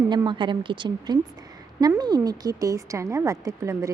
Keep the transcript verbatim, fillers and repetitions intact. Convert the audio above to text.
அன்னமகரம் kitchen friends. நம்ம இன்றைக்கி டேஸ்டான வத்த குழம்பு.